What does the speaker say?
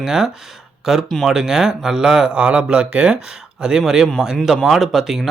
கருப்பு மாடுங்க, நல்லா ஆலா பிளாக்கு. அதே மாதிரியே இந்த மாடு பார்த்தீங்கன்னா.